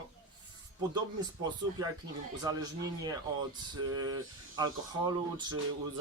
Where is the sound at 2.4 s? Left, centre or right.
Centre.